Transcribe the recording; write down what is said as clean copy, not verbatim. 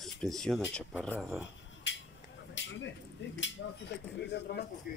Suspensión achaparrada.